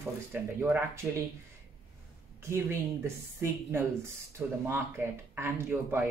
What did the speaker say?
For this tender. You're actually giving the signals to the market and your buyers.